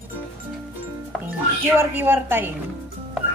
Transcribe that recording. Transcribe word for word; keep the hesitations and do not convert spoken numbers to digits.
Kiwar-kiwar tayo.